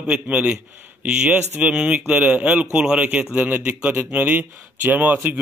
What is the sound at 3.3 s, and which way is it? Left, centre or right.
Speech, right.